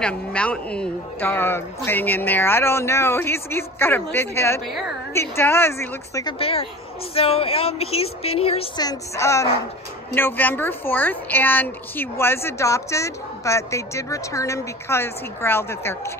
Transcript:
A mountain dog thing in there. I don't know. He's got a big head. Bear. He does. He looks like a bear. So he's been here since November 4th, and he was adopted, but they did return him because he growled at their